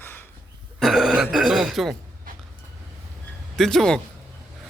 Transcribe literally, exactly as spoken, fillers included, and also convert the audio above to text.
হ্যাঁ, চুমুক চুমুক, তিন চুমুক।